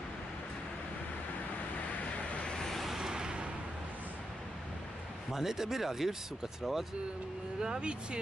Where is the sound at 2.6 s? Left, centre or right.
Centre.